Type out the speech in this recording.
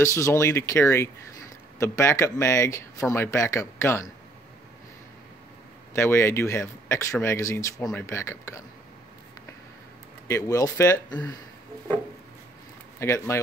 This was only to carry the backup mag for my backup gun. That way I do have extra magazines for my backup gun. It will fit. I got my